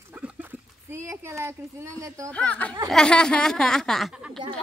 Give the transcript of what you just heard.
Sí, es que a la Cristina le topa.